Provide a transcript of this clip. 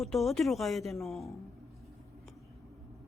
또 어디로 가야 되노?